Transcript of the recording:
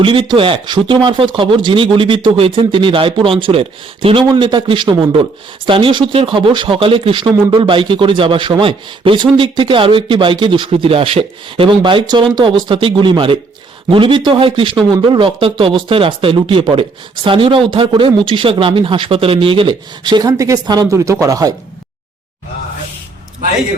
গুলিবিদ্ধ এক। সূত্র মারফত খবর, যিনি গুলিবিদ্ধ হয়েছেন তিনি রায়পুর অঞ্চলের তৃণমূল নেতা কৃষ্ণ মণ্ডল। স্থানীয় সূত্রের খবর, সকালে কৃষ্ণ মণ্ডল বাইকে করে যাবার সময় পেছন দিক থেকে আরও একটি বাইকে দুষ্কৃতীরা আসে এবং বাইক চলন্ত অবস্থাতেই গুলি মারে। গুলিবিদ্ধ হয় কৃষ্ণ মণ্ডল, রক্তাক্ত অবস্থায় রাস্তায় লুটিয়ে পড়ে। স্থানীয়রা উদ্ধার করে মুচিশা গ্রামীণ হাসপাতালে নিয়ে গেলে সেখান থেকে স্থানান্তরিত করা হয়।